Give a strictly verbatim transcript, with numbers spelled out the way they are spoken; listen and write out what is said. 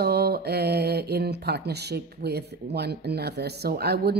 uh, in partnership with one another. So I wouldn't.